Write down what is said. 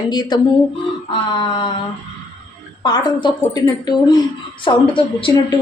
సంగీతము పాటలతో కొట్టినట్టు, సౌండ్తో గుచ్చినట్టు.